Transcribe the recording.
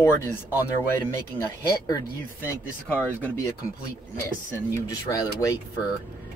Ford is on their way to making a hit, or do you think this car is going to be a complete miss and you just rather wait for